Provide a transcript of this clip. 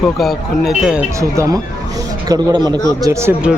ఒక కొన్ని అయితే చూద్దాము. ఇక్కడ కూడా మనకు జెర్సీ బ్రీడ్.